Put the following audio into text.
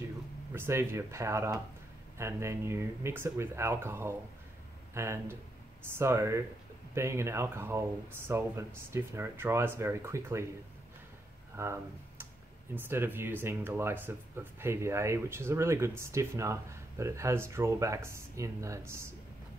You receive your powder and then you mix it with alcohol, and so being an alcohol solvent stiffener, it dries very quickly. Instead of using the likes of PVA, which is a really good stiffener, but it has drawbacks in that